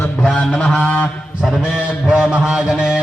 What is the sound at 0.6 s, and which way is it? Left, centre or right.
Honk, centre.